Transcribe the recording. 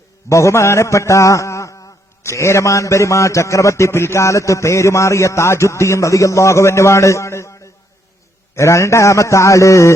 ബഹുമാനപ്പെട്ട ചേരമാൻ പെരുമാൾ ചക്രവർത്തി പിൽക്കാലത്ത് പേരുമാറിയ താജുദ്ദീൻ റളിയല്ലാഹു അൻഹുവാണ്. രണ്ടാമത്തെ ആള്.